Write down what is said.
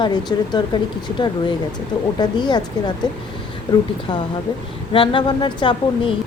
আর এঁচোড়ের তরকারি কিছুটা রয়ে গেছে, তো ওটা দিয়েই আজকে রাতে রুটি খাওয়া হবে। রান্নাবান্নার চাপও নেই।